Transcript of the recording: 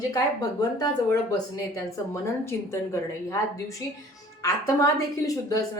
म्हणजे काय, भगवंताजवळ बसणे, त्यांचं मनन चिंतन करणे. ह्या दिवशी आत्मा देखील शुद्ध असणं.